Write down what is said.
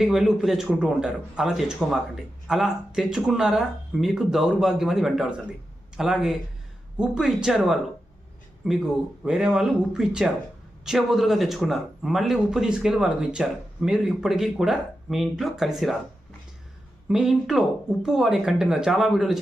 వెళ్ళి ఉప్పు తెచ్చుకుంటూ ఉంటారు. అలా తెచ్చుకోమాకండి. అలా తెచ్చుకున్నారా మీకు దౌర్భాగ్యం అది వెంటాడుతుంది. అలాగే ఉప్పు ఇచ్చారు వాళ్ళు, మీకు వేరే వాళ్ళు ఉప్పు ఇచ్చారు, చేబదులుగా తెచ్చుకున్నారు, మళ్ళీ ఉప్పు తీసుకెళ్ళి వాళ్ళకు ఇచ్చారు, మీరు ఇప్పటికీ కూడా మీ ఇంట్లో కలిసి రాదు. మీ ఇంట్లో ఉప్పు వాడే కంటైనర్ చాలా వీడియోలు.